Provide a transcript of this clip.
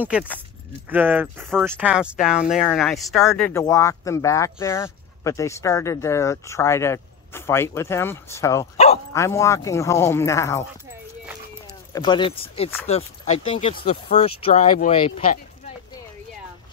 Think it's the first house down there, and I started to walk them back there, but they started to try to fight with him, so I'm walking home now. Okay, yeah. But I think it's the first driveway. It's right there, yeah.